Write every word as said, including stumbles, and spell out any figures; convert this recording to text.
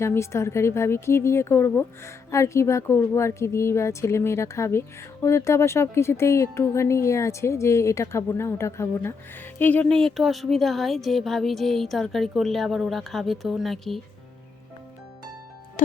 নিরামিষ তরকারি ভাবি কী দিয়ে করব, আর কী বা করবো, আর কী দিয়েই বা ছেলেমেয়েরা খাবে। ওদের তো আবার সব কিছুতেই একটুখানি ইয়ে আছে যে এটা খাবো না ওটা খাবো না, এই জন্যই একটু অসুবিধা হয় যে ভাবি যে এই তরকারি করলে আবার ওরা খাবে তো নাকি। তো।